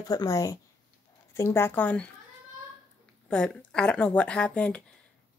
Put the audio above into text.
Put my thing back on, but I don't know what happened.